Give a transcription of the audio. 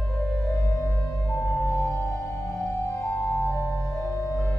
(no speech)